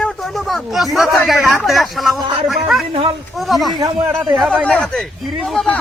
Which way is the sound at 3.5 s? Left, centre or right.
Centre.